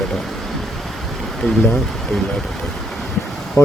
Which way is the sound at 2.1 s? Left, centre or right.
Centre.